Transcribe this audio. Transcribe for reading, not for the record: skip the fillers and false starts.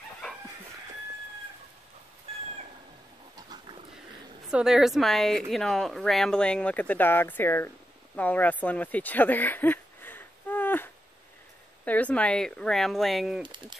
So there's my, you know, rambling, look at the dogs here, all wrestling with each other. There's my rambling,